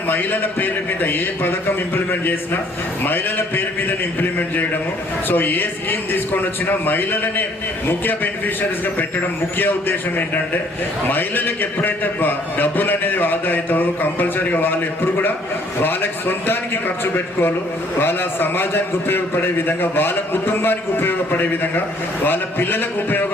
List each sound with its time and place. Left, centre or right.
0.1 s a man's voice: left
9.6 s a man's voice: left
15.8 s a man's voice: left
18.0 s a man's voice: left